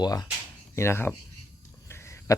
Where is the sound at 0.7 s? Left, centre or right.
Left.